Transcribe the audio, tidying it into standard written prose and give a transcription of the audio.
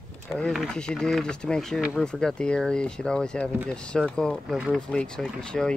So here's what you should do just to make sure your roofer got the area. You should always have him just circle the roof leak so he can show you.